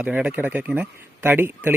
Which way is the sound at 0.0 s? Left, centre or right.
Centre.